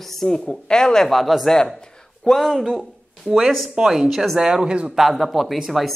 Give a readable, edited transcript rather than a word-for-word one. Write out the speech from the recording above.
5 elevado a zero, quando o expoente é zero, o resultado da potência vai